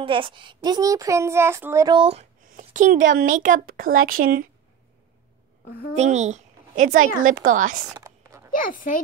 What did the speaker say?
This Disney Princess Little Kingdom makeup collection thingy. It's like lip gloss. Yes, I